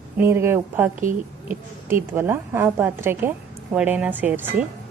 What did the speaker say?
ನೀರಿಗೆ ಉಪ್ಪು ಹಾಕಿ ಇಟ್ಟಿದ್ವಲ್ಲ, ಆ ಪಾತ್ರೆಗೆ ವಡೆನ ಸೇರಿಸಿ.